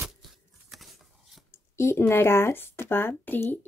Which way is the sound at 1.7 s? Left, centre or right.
Left.